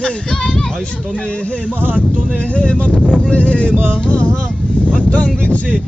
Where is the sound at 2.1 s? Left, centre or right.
Right.